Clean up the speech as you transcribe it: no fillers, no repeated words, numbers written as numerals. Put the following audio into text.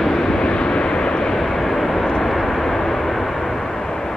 (no speech)